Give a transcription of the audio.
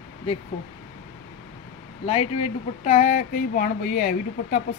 देखो light weight दुपट्टा है, कई बाण भाई हैवी दुपट्टा पसंद।